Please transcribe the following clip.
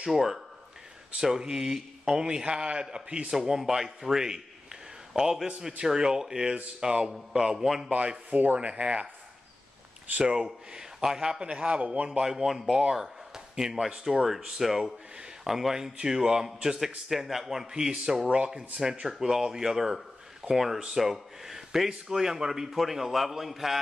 Short. So he only had a piece of 1x3. All this material is 1 by 4.5. So I happen to have a 1x1 bar in my storage, so I'm going to just extend that one piece so we're all concentric with all the other corners. So basically I'm going to be putting a leveling pad.